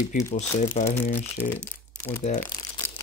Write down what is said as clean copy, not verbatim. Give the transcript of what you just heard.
Keep people safe out here and shit with that.